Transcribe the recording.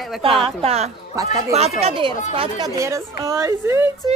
É quatro. Tá. Quatro cadeiras. Quatro cadeiras, quatro cadeiras. Ai, gente.